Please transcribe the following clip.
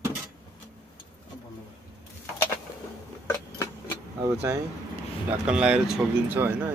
अब चाहिँ ढक्कन लगाएर छोपिदिन्छौँ हैन।